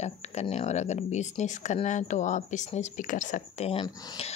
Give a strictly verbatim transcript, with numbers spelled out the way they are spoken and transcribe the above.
करने और अगर बिज़नेस करना है तो आप बिज़नेस भी कर सकते हैं।